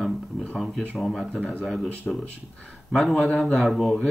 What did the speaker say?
می‌خوام که شما مد نظر داشته باشید. من اومدم در واقع.